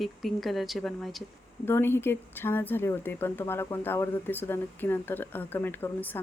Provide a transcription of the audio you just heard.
Cake pink कलरचे बनवायचे. दोन्हीही केक छानच झाले होते, पण तुम्हाला कोणता आवडतो ते सुद्धा नक्की नंतर कमेंट करून सांगा.